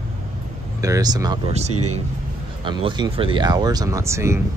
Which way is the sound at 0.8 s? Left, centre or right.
Centre.